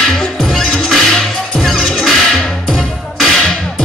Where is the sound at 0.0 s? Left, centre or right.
Centre.